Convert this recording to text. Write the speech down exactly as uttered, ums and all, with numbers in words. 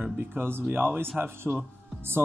Because we always have to. So.